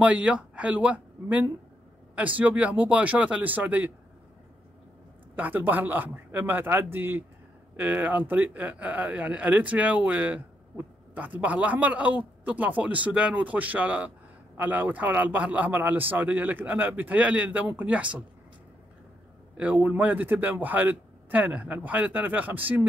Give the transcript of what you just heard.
مية حلوة من اثيوبيا مباشرة للسعودية تحت البحر الأحمر، اما هتعدي عن طريق يعني اريتريا وتحت البحر الأحمر، أو تطلع فوق للسودان وتخش على وتحاول على البحر الأحمر على السعودية. لكن أنا بيتهيألي ان ده ممكن يحصل، والمية دي تبدا من بحيرة تانا، لأن بحيرة تانا فيها 50.